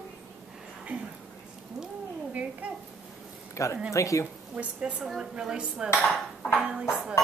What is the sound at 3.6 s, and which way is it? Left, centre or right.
Speech, left.